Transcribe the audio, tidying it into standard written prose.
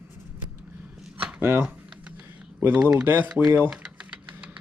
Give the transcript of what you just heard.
Well, with a little death wheel,